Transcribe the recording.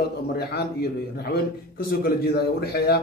Oo Mareexaan iyo Raxweyn kasoo kala jeeda ayaa udhexeeya.